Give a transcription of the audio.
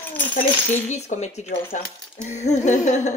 Quale scegli? Scommetti il rosa.